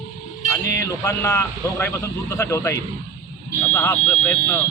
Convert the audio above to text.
आणि लोकांना रोगराईपासून दूर कसा ठेवता येईल असा हा प्रयत्न.